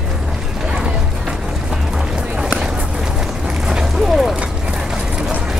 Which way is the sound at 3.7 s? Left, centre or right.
Centre.